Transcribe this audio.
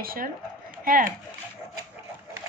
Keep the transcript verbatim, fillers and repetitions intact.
है।